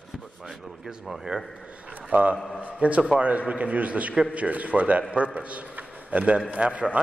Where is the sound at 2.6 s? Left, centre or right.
Right.